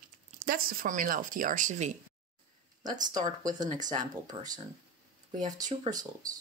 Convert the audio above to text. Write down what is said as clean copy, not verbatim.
That's the formula of the RCV. Let's start with an example person. We have two results.